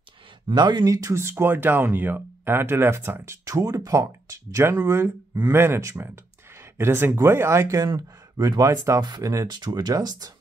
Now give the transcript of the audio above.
Now you need to scroll down here at the left side to the point, General Management. It has a gray icon with white stuff in it to adjust.